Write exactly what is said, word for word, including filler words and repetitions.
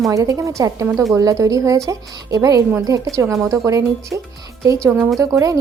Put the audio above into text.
ময়দা থেকে আমার চারটে মতো গোল্লা তৈরি হয়েছে। এবার এর মধ্যে একটা চোঙা মতো করে নিচ্ছি। সেই চোঙা মতো করে।